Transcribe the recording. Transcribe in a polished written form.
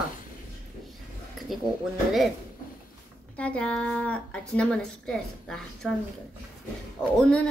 그리고 오늘은 짜잔! 아, 지난번에 숙제했었다. 수학여행. 오늘은.